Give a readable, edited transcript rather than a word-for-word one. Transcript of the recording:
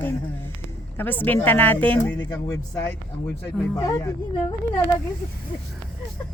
Tapos benta natin. May sarili kang website. Ang website may bayad. Hindi naman nilalagay sa.